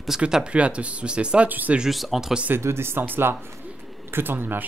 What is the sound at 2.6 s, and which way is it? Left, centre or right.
Speech, right.